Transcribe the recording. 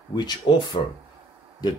which offer the